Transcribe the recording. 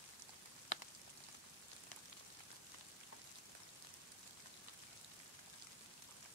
(no speech)